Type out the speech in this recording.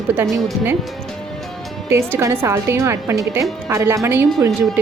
தண்ணி ஊற்றினேன். டேஸ்ட்டுக்கான சால்ட்டையும் ஆட் பண்ணிக்கிட்டேன். அரை லெமனையும் புழிஞ்சு விட்டு.